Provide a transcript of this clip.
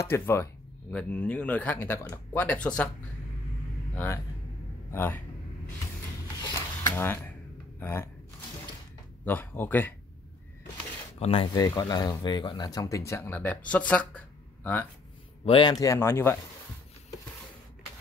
Tuyệt vời. Những nơi khác người ta gọi là quá đẹp xuất sắc. Đấy. Đấy. Đấy. Đấy. Rồi, ok. Con này về gọi là trong tình trạng là đẹp xuất sắc. Đấy. Với em thì em nói như vậy.